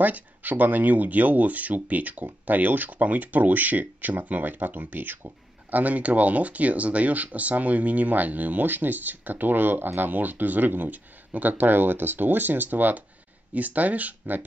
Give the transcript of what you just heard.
Чтобы она не уделала всю печку. Тарелочку помыть проще, чем отмывать потом печку. А на микроволновке задаешь самую минимальную мощность, которую она может изрыгнуть. Ну, как правило, это 180 Ватт. И ставишь на